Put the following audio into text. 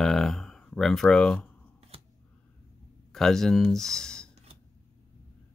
Renfro, Cousins.